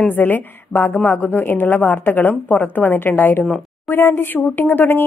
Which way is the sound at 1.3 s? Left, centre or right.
Left.